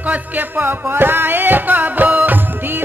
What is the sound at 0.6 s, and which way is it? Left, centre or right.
Music, right.